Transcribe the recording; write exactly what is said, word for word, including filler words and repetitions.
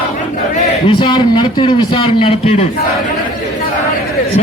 விசாரணை நடத்திடு, விசாரணை நடத்திடு.